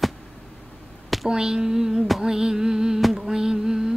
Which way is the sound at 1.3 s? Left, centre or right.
Centre.